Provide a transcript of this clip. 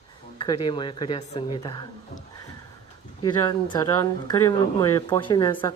그림을 그렸습니다. 이런저런 그림을 보시면서.